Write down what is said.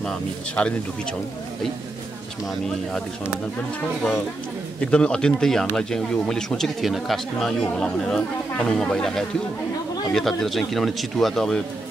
हामी साह्रै नै दुःखी छौँ है। यसमा हामी हार्दिक संवेदना पनि छौँ र एकदमै अत्यन्तै हामीलाई चाहिँ यो मैले सोचेकै थिएन कास्कीमा यो होला भनेर तनहुँमा भइराखेको थियो। अब यतातिर चाहिँ किनभने चितुवा त अब।